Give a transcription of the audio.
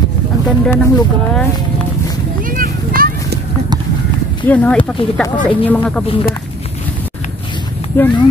Ang ganda ng lugar. Yan o, ipakikita ko sa inyo mga kabungga. Yan o.